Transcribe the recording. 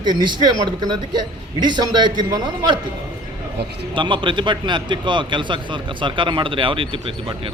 ನಿಷ್ಕ್ರಿಯ ಮಾಡಬೇಕನ್ನೋದಕ್ಕೆ ಇಡೀ ಸಮುದಾಯ ತೀರ್ಮಾನವನ್ನು ಮಾಡ್ತೀವಿ. ತಮ್ಮ ಪ್ರತಿಭಟನೆ ಹತ್ತಿಕ್ಕೋ ಕೆಲಸ ಸರ್ಕಾರ ಮಾಡಿದ್ರೆ ಯಾವ ರೀತಿ ಪ್ರತಿಭಟನೆ?